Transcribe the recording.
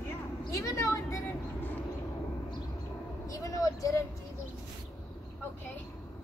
Even though it didn't even, okay.